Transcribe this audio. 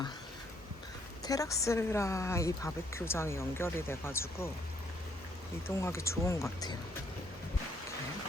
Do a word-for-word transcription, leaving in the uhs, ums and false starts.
테라스랑 이 바베큐장이 연결이 돼가지고 이동하기 좋은 것 같아요. 이렇게.